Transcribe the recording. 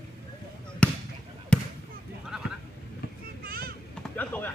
Chết tôi à.